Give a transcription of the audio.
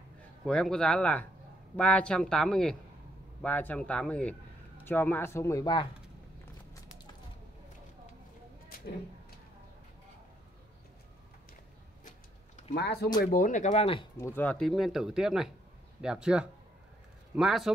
Của em có giá là 380.000, 380.000 cho mã số 13. Mã số 14 này các bác này, một giò tím yên tử tiếp này, đẹp chưa? Mã số